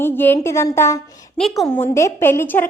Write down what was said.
ఏంటిదంతా? నీకు ముందే పెళ్లి.